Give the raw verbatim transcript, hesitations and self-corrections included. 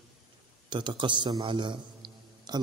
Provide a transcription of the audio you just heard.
تتقسم على.